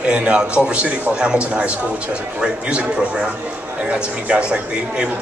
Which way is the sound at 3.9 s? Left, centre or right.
Right.